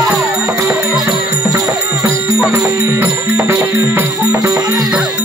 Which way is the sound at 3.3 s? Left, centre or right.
Right.